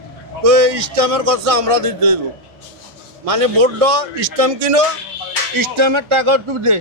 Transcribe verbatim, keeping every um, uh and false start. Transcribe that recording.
তো এই স্ট্যাম্পের খরচা আমরা দিতে হইব, মানে বোর্ড স্ট্যাম্প কিনো, স্ট্যাম্পের টাকা তুই দে।